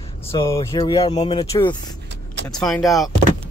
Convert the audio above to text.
So here we are, moment of truth. Let's find out.